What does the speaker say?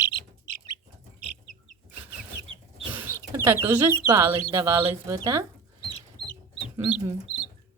Отак, вже спали, здавалось би, так? Угу.